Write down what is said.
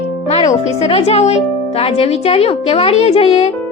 મારે ઓફિસે રજા હોય તો આજે વિચાર્યું કે વાડીએ જઈએ.